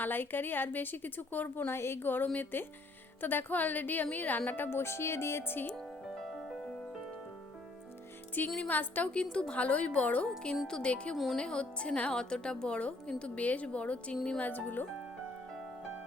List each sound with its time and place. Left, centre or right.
0.0 s a woman's voice: left
4.8 s speech: left
6.1 s music: centre
8.4 s a woman's voice: left
8.7 s a woman's voice: left
9.1 s a woman's voice: left
10.2 s a woman's voice: centre
14.4 s a woman's voice: left